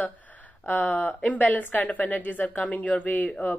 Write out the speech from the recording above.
Imbalanced kind of energies are coming your way.